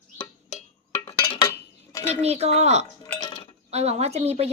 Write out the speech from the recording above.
คลิปนี้ก็ ออยหวังว่าจะมีประโยชน์